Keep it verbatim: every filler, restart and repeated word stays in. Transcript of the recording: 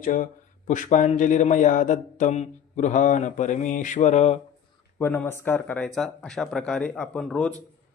च पुष्पांजलिर्मया दत्तं गृहाण परमेश्वर. व नमस्कार करायचा. अशा प्रकारे आपण रोज.